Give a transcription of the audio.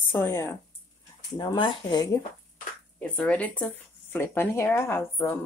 So yeah, now my egg is ready to flip, and here I have some